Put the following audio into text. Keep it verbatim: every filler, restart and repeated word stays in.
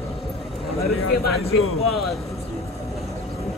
और उसके बाद बिग बॉस.